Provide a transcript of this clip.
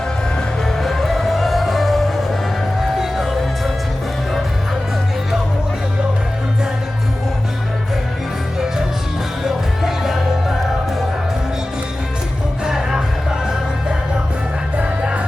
뜨거운 청춘이여, 한국의 영혼이여, 불타는 투혼이여, 태극의 정신이여, 태양을 바라보라, 우리들을 축복하라. 바람은 다가오라.